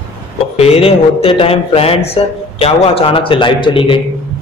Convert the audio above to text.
और फेरे होते टाइम फ्रेंड्स क्या हुआ, अचानक से लाइट चली गई।